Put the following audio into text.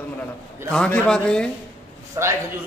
कहाँ की बात है ये? सराय खजूर।